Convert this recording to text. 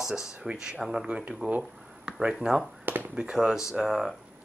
Which I'm not going to go right now because